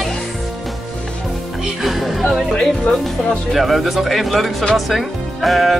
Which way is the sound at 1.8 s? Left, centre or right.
Centre.